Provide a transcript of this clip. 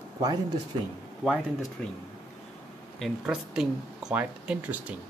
Quite interesting, quite interesting, interesting, quite interesting.